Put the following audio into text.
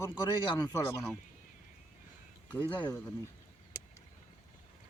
Phone करूया की आणून सोडा म्हणावं. कधी जायचं आता मी?